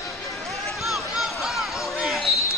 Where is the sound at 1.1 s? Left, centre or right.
Centre.